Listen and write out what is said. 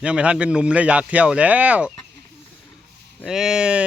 ยังไม่ทันเป็นหนุ่มเลยอยากเที่ยวแล้ว เอ๊